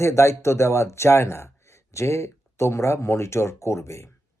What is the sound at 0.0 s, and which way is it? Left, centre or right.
Speech, left.